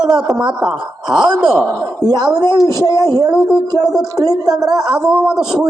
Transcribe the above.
ಆತ ಮಾತ. ಹೌದು. ಯಾವುದೇ ವಿಷಯ ಹೇಳುವುದು ಕೇಳುದು ತಿಳಿತಂದ್ರ ಅದು ಒಂದು.